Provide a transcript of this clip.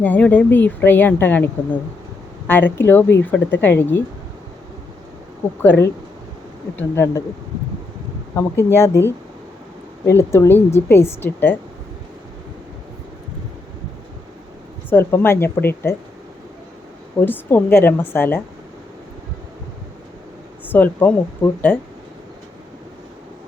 ഞാനിവിടെ beef fry ആണ് കേട്ടോ കാണിക്കുന്നത്. 1/2 കിലോ ബീഫ് എടുത്ത് കഴുകി കുക്കറിൽ ഇട്ടിട്ടുണ്ട്. നമുക്കിനി അതിൽ വെളുത്തുള്ളി ഇഞ്ചി പേസ്റ്റ് ഇട്ട് സ്വല്പം മഞ്ഞൾപ്പൊടി ഇട്ട് 1 സ്പൂൺ ഗരം മസാല, സ്വല്പം ഉപ്പിട്ട്.